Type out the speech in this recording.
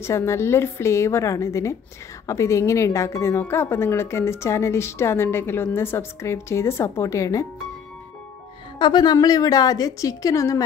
നല്ലൊരു ഫ്ലേവറാണ് ഇതിന്. അപ്പോൾ ഇതെങ്ങനെ ഉണ്ടാക്കുന്നത് നോക്കാം. അപ്പോൾ നിങ്ങൾക്ക് എന്റെ ചാനൽ ഇഷ്ടമാണെന്നുണ്ടെങ്കിൽ ഒന്ന് സബ്സ്ക്രൈബ് ചെയ്ത് സപ്പോർട്ട് ചെയ്യണേ. അപ്പോൾ നമ്മളിവിടെ ആദ്യം ചിക്കൻ ഒന്ന്